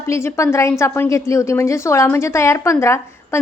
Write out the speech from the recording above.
आपली जी 15 इंच आपण घेतली होती म्हणजे 16 म्हणजे तयार 15.